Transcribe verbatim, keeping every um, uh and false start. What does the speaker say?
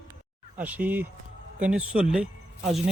अशी कणीस सोलले अजून.